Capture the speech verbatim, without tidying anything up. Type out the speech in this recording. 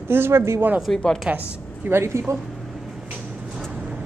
This is where B one oh three broadcasts. You ready, people?